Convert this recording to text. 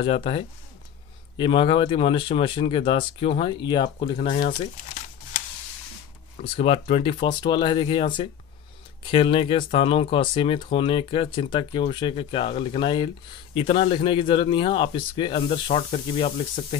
जाता है। ये महंगावती मनुष्य मशीन के दास क्यों है, ये आपको लिखना है यहाँ से। उसके बाद 21st वाला है, देखिए यहाँ से, खेलने के स्थानों को असीमित होने का चिंता के विषय का क्या लिखना है। इतना लिखने की जरूरत नहीं है, आप इसके अंदर शॉर्ट करके भी आप लिख सकते हैं।